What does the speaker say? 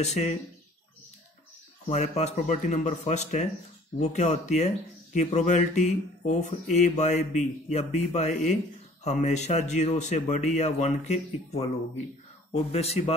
जैसे हमारे पास property number first है, वो क्या होती है कि probability of A by B या बी बाय ए हमेशा जीरो से बड़ी या वन के इक्वल होगी। ऑब्वियस सी बात।